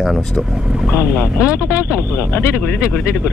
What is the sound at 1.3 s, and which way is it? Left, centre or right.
Speech, left.